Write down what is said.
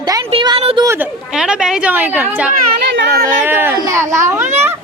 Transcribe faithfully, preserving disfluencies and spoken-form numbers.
પીવાનું દૂધ. હેડો, બેસી જાઓ અહીં કણ, ચા પીવા. લાવો ને.